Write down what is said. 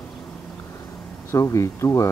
So we do